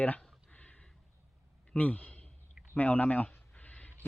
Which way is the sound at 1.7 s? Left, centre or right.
Left.